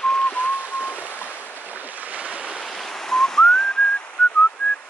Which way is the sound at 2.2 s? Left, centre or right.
Centre.